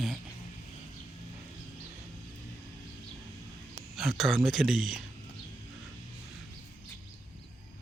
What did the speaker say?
อาการไม่ค่อยดี